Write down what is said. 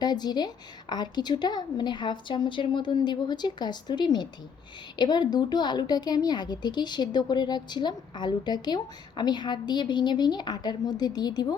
জিরে আর কিছুটা মানে হাফ চামচের মতন দিব হচ্ছে কাস্তুরি মেথি। এবার দুটো আলুটাকে আমি আগে থেকেই সেদ্ধ করে রাখছিলাম, আলুটাকেও আমি হাত দিয়ে ভেঙে ভেঙে আটার মধ্যে দিয়ে দিব।